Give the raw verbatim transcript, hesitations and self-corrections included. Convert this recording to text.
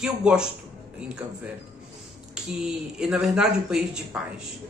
Que eu gosto em Cabo Verde, que é na verdade o país de paz.